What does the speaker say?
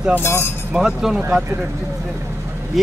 ಮಹತ್ವವನ್ನು ಕಾತು ರಕ್ಷಿಸಿದೆ.